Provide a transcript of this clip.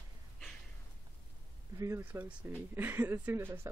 Really close to me. As soon as I stop.